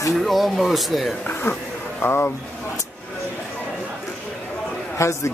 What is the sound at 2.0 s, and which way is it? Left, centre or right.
Speech, left.